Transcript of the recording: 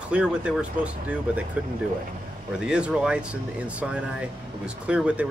Clear what they were supposed to do, but they couldn't do it. Or the Israelites in Sinai, it was clear what they were